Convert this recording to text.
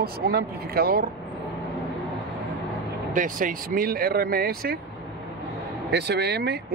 Un amplificador de 6000 RMS SBM.